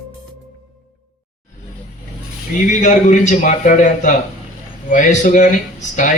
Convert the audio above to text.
PV గారి గురించి మాట్లాడేంత వయస్సు కానీ స్థాయి.